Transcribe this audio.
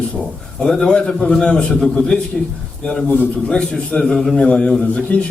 Слово. Але давайте повернемося до Кудрицьких. Я не буду тут лекцію читати, зрозуміло, я вже закінчив.